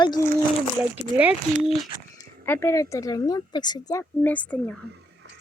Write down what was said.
Блоги, блоги, блоги. Оператора нет, так что я вместо нього.